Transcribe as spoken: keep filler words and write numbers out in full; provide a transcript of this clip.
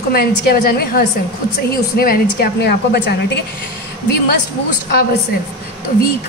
को मैनेज किया बचाने में, हर सेल्फ, खुद से ही उसने मैनेज किया अपने आप को बचाना, ठीक है। We must boost our self, तो वी।